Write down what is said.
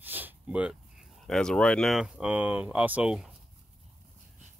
But as of right now, also,